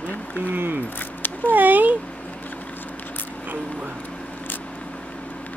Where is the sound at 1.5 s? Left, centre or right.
Right.